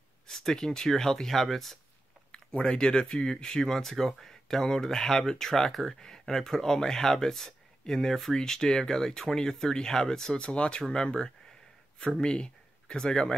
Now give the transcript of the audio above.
Sticking to your healthy habits. What I did a few months ago, downloaded a habit tracker, and I put all my habits in there for each day. I've got like 20 or 30 habits, so it's a lot to remember for me because I got my